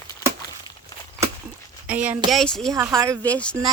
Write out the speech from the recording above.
Ayan guys, iha-harvest na.